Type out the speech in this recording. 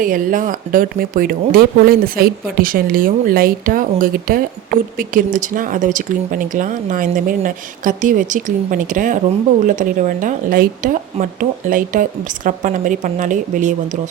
எல்லா டர்ட்டுமே போயிடும். அதே போல் இந்த சைட் பார்ட்டிஷன்லேயும் லைட்டாக உங்ககிட்ட டூத் பிக் இருந்துச்சுன்னா அதை வச்சு க்ளீன் பண்ணிக்கலாம். நான் இந்தமாரி கத்தி வச்சு க்ளீன் பண்ணிக்கிறேன். ரொம்ப உள்ளே தள்ளிட வேண்டாம், லைட்டாக மட்டும் லைட்டாக ஸ்க்ரப் பண்ண மாதிரி பண்ணாலே வெளியே வந்துடும்.